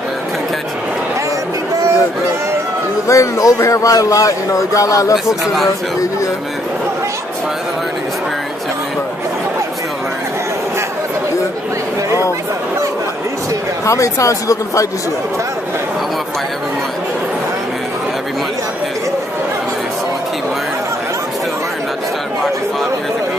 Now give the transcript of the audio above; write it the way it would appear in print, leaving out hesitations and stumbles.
But I couldn't catch him. Yeah. You were landing the overhead right a lot, you know, you got a lot of left hooks in there. Yeah. I mean, but it's a learning experience. I mean, I'm still learning. Yeah. How many times you looking to fight this year? I want to fight every month. I mean, every month if I can. I mean, I want to keep learning. Like, I'm still learning. I just started boxing 5 years ago.